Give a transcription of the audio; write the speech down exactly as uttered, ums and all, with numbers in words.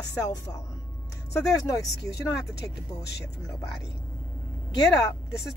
Cell phone. So there's no excuse. You don't have to take the bullshit from nobody. Get up. This is